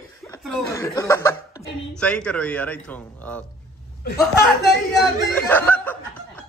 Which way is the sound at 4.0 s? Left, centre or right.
Left.